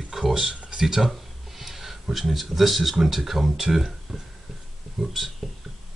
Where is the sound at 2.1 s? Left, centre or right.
Centre.